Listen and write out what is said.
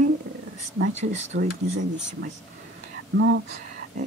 Начали строить независимость. Но